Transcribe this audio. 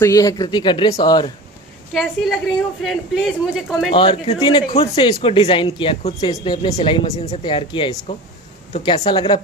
तो ये है कृति का ड्रेस। और कैसी लग रही हूँ फ्रेंड, प्लीज मुझे कमेंट करके जरूर बताइएगा। और कृति ने खुद से इसको डिजाइन किया, खुद से इसने अपने सिलाई मशीन से तैयार किया इसको। तो कैसा लग रहा है?